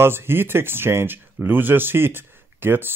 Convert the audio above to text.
Heat exchange, loses heat, gets